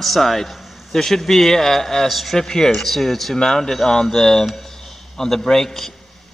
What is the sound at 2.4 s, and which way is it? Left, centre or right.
Speech, centre.